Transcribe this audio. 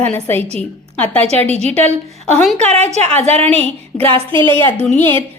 नसायची. आताच्या डिजिटल अहंकाराच्या आजाराने ग्रासलेल्या या दुनियेत.